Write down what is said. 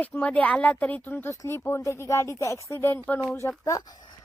मध्ये आला तरी तुमचं स्लिप होऊन त्याची गाडीचा ॲक्सिडेंट पण होऊ शकतं.